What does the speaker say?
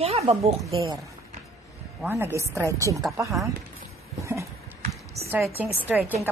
You have a book there. Wow, nag-stretching ka pa, ha? Stretching, stretching ka.